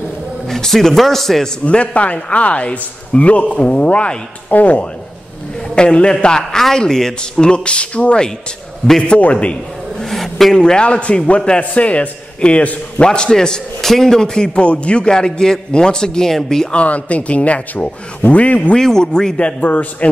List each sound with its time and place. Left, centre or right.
0.5 s a man's voice: centre
1.7 s a man's voice: left
5.8 s a man's voice: centre
10.0 s a sound: centre
10.6 s a man's voice: centre
16.7 s a man's voice: left
18.8 s a man's voice: centre
19.6 s a man's voice: left